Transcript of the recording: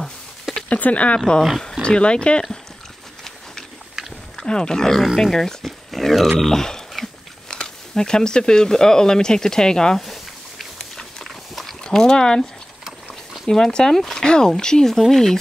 It's an apple. Do you like it? Oh, don't bite my fingers. When it comes to food, oh, let me take the tag off. Hold on. You want some? Oh, jeez Louise.